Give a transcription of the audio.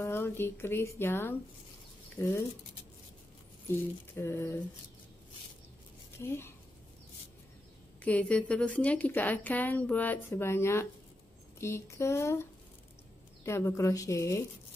Decrease yang ketiga. Okey, seterusnya kita akan buat sebanyak 3 double crochet.